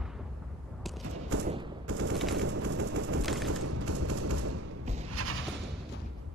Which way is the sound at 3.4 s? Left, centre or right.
Right.